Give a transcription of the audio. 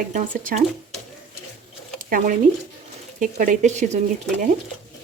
एकदम असं छान. त्यामुळे मी हे कढईतच शिजवून घेतलेले आहेत.